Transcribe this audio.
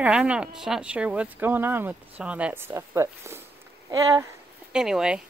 I'm not sure what's going on with some of that stuff, but yeah, anyway.